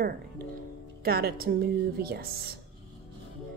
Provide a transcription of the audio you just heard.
Alright, got it to move, yes.